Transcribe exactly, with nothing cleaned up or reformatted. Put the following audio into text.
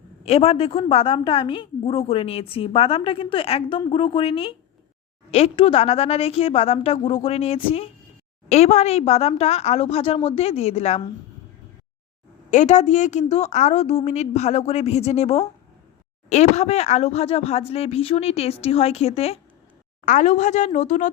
এবার দেখুন বাদামটা আমি গুঁড়ো করে নিয়েছি। বাদামটা কিন্তু একদম গুঁড়ো করিনি, একটু দানা দানা রেখে বাদামটা গুঁড়ো করে নিয়েছি। এবার এই বাদামটা আলু ভাজার মধ্যে দিয়ে দিলাম। এটা দিয়ে কিন্তু আরও দু মিনিট ভালো করে ভেজে নেব। এভাবে আলু ভাজা ভাজলে ভীষণই টেস্টি হয় খেতে। আলু ভাজার নতুন।